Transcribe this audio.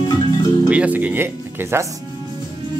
Oui, là c'est gagné, avec les as.